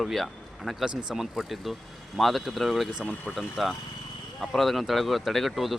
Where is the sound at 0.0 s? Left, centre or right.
Centre.